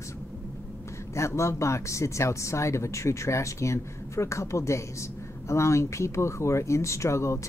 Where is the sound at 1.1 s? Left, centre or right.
Left.